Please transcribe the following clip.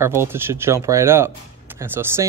Our voltage should jump right up. And so same.